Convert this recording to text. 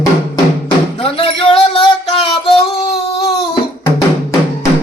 धन जोड़ल का बहू।